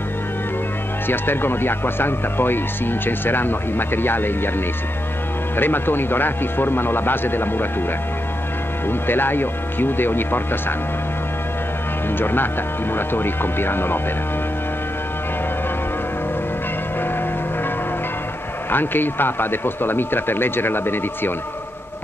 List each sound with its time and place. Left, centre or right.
1.0 s speech: left
5.6 s speech: left
8.8 s speech: left
12.2 s speech: left
18.7 s speech: left